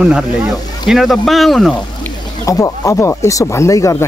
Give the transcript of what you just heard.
उनीहरूले यो यिनीहरू त बाहुन हो। अब यसो भन्दै गर्दा।